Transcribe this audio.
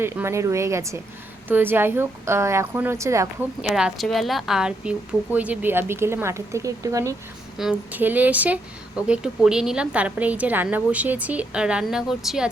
মানে রয়ে গেছে। তো যাই হোক, এখন হচ্ছে দেখো রাত্রেবেলা, আর পুকু ওই যে বিকেলে মাঠের থেকে একটুখানি খেলে এসে ওকে একটু পড়িয়ে নিলাম। তারপরে এই যে রান্না বসিয়েছি, রান্না করছি।